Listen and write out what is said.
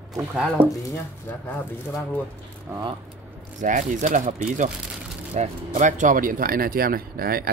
Cũng khá là hợp lý nhá, giá khá hợp lý cho bác luôn. Đó, giá thì rất là hợp lý rồi. Đây, các bác cho vào điện thoại này cho em này. Đấy.